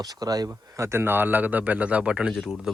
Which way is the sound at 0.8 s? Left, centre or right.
Right.